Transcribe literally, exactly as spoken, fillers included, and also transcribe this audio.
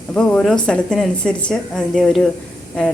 അപ്പോൾ ഓരോ സ്ഥലത്തിനനുസരിച്ച് അതിന്റെ ഒരു.